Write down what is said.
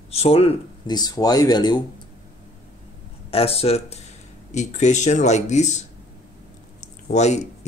Solve this y value as a equation like this: y.